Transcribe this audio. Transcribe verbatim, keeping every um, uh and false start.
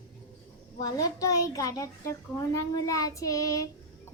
বলো তো, এই গার্ডারটা কোন আঙুলে আছে?